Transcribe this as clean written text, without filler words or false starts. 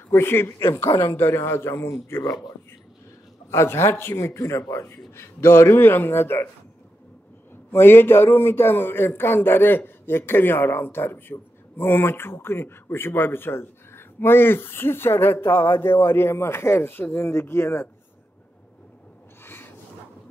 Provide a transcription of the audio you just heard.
گوشی امکان هم داره از همون جبه باشه، از هر چی می‌تونه باشه، داروی هم نداره. ما یه دارو می‌دم، امکان داره یک کمی آرام‌تر بشه. من چون کنی؟ گوشی باید بساز. ما یه 30 سال تا آقا دیواری من خیر زندگی ندیستم.